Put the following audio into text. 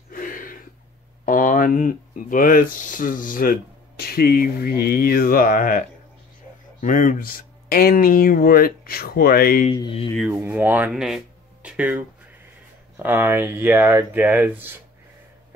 On this is a TV that moves any which way you want it to. Yeah, guys.